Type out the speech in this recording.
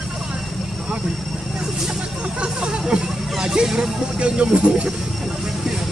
អាជើងរត់បុកជើងខ្ញុំ។